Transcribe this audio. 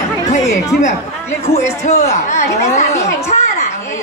พระเอกที่แบบเล่นคู่เอสเธอร์อ่ะ ที่เป็นสามีแห่งชาติอ่ะ